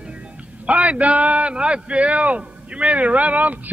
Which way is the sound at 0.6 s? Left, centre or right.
Right.